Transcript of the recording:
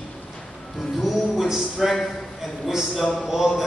To do with strength and wisdom all the